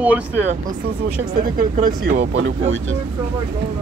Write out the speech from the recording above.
Удовольствие. Вообще, кстати, красиво, полюбуйтесь.